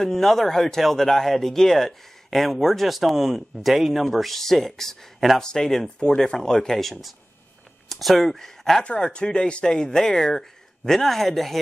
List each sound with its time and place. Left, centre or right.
0.0 s speech: centre
8.8 s speech: centre